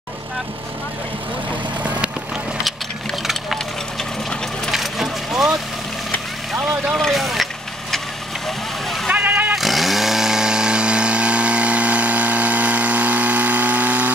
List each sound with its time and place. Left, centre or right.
1.8 s vehicle: right
4.6 s vehicle: centre
7.0 s vehicle: centre
9.1 s vehicle: right
9.6 s chainsaw: centre; by 14.1 s right